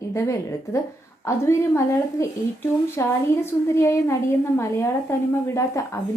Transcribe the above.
ഇടവേളയെടുത്തത്. അതുവരെ മലയാളത്തിലെ ഏറ്റവും ശാലീന സുന്ദരിയായ നടിയെന്ന മലയാള തനിമ വിടാത്ത.